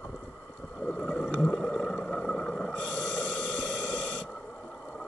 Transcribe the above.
(no speech)